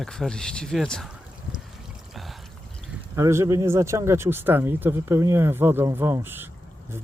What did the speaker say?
Akwaryści wiedzą. Ale żeby nie zaciągać ustami, to wypełniłem wodą wąż w